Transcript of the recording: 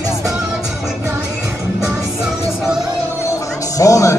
Corner.